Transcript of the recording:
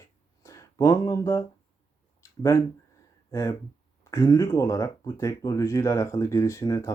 Bu anlamda ben günlük olarak bu teknolojiyle alakalı gelişini.